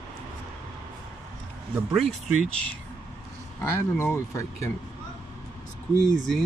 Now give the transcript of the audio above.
The brake switch, I don't know if I can squeeze in.